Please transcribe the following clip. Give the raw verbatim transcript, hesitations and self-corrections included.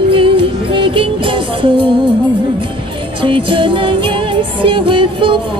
已经结束，随着那一笑去复。